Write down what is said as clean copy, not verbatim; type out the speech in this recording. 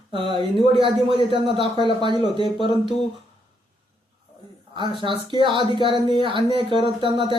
निवड यादीमध्ये त्यांना दाखवायला पाहिजे होते, परंतु शासकीय अधिकाऱ्यांनी अन्याय करत त्यांना त्या.